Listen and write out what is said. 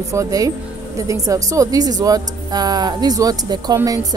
Before the things up. So this is what the comments.